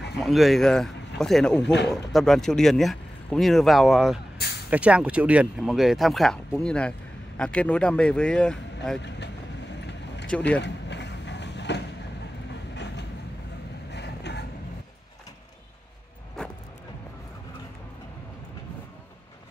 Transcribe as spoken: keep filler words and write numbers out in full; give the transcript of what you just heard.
Mọi người có thể là ủng hộ tập đoàn Triệu Điền nhé, cũng như là vào cái trang của Triệu Điền để mọi người tham khảo, cũng như là à, kết nối đam mê với à, Triệu Điền.